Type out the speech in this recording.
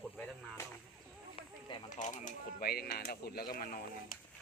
ขุดไว้ตั้งนานแล้ว แต่มันท้องอะมันขุดไว้ตั้งนานแล้วขุดแล้วก็มานอนกัน